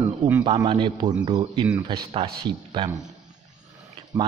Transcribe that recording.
Umpamane bondo investasi bank.